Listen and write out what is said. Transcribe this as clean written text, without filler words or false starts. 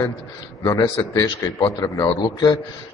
Donese teške i potrebne odluke.